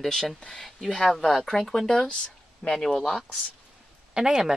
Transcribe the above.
Condition. You have crank windows, manual locks, an AM.